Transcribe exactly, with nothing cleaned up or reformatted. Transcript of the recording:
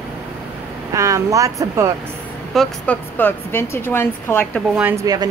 Um, lots of books. Books, books, books. Vintage ones, collectible ones. We have a